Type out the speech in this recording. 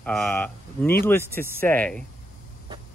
Needless to say,